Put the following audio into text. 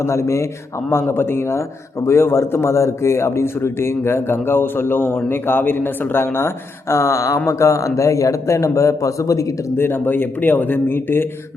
இருந்தாலுமே அம்மா அங்கே பார்த்தீங்கன்னா ரொம்பவே வருத்தமாக தான் இருக்குது அப்படின்னு சொல்லிட்டு இங்கே கங்காவை சொல்லவும் உடனே காவேரி என்ன சொல்கிறாங்கன்னா, ஆமாக்கா அந்த இடத்த நம்ம பசுபதி கிட்ட இருந்து நம்ம எப்படியாவது மீட்டு.